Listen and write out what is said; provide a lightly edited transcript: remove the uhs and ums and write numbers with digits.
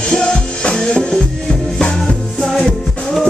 Everything is out of sight.